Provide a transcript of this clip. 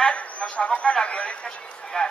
Nos aboca a la violencia estructural.